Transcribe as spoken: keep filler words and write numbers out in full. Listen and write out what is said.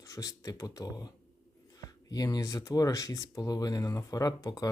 Щось типу того. Ємність затвора шість з половиною нанофарад.